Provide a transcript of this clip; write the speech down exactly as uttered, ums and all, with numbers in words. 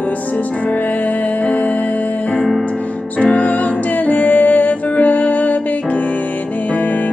Closest friend, strong deliverer, beginning.